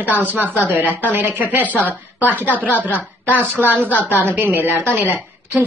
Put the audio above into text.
Danışmaq zad öyrətdən elə köpək uşağı Bakıda dura-dura danışıqlarını zadlarını bilmirlərdən elə. Bütün.